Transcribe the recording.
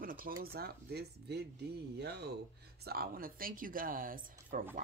I'm going to close out this video. So I want to thank you guys for watching.